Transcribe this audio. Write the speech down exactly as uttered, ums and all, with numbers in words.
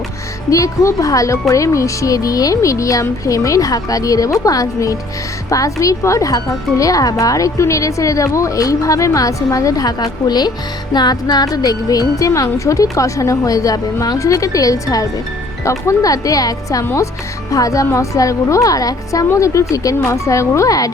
দিয়ে খুব ভালো করে মিশিয়ে দিয়ে মিডিয়াম ফ্লেমে ঢাকা দিয়ে দেবো পাঁচ মিনিট। পাঁচ মিনিট পর ঢাকা খুলে আবার একটু নেড়ে চেড়ে দেবো। এইভাবে মাঝে মাঝে ঢাকা খুলে নাড়তে নাড়তে দেখবেন যে মাংস ঠিক কষানো হয়ে যাবে, মাংস থেকে তেল ছাড়বে। তখন তাতে এক চামচ ভাজা মশলার গুঁড়ো আর এক চামচ একটু চিকেন মশলার গুঁড়ো অ্যাড।